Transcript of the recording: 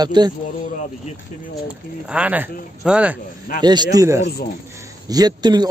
Yuboraveradi 7000, 6000. Ana, mana eshitdinglar. 7000.